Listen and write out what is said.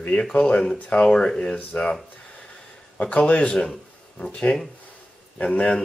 Vehicle, and the tower is a collision. Okay, and then